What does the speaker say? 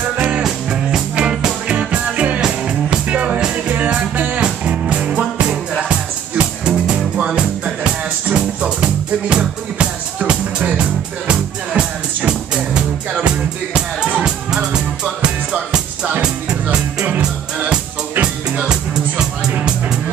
Go ahead and get at me. One thing that I ask you, the one that to ask too. So hit me up when you pass through. Yeah, that I had is you. Yeah, got a real big attitude. I don't give a fuck when you start freestyling because I fuck it up and that's okay because it's alright.